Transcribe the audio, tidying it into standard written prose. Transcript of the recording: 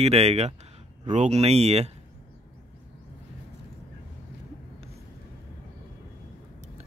रहेगा, रोग नहीं है।